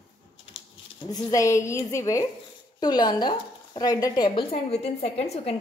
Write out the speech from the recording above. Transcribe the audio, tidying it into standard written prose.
This is the easy way to learn the write the tables, and within seconds you can.